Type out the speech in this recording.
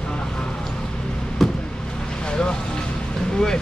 来了，各位。